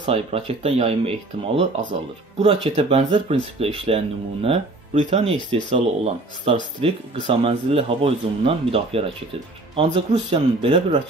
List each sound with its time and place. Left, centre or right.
0.0 s speech: right